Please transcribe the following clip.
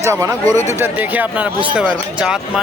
যাবো না, গরু দুটো দেখে আপনারা বুঝতে পারবেন জাত মান।